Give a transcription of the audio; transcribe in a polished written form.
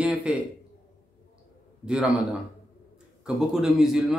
Bienfaits du Ramadan que beaucoup de musulmans.